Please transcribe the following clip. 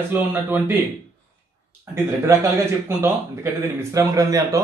లో ఉన్నటువంటి, అంటే ఇది రెండు రకాలుగా చెప్పుకుంటాం, ఎందుకంటే దీన్ని మిశ్రమ గ్రంథి అంటాం.